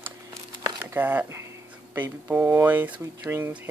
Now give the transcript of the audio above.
I got Baby Boy, Sweet Dreams.